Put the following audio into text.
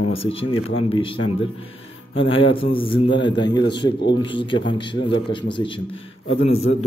için yapılan bir işlemdir. Hani hayatınızı zindan eden ya da sürekli olumsuzluk yapan kişilerin uzaklaşması için adınızı